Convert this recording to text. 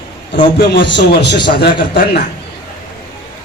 रौप्य महोत्सव वर्ष साजरा करताना.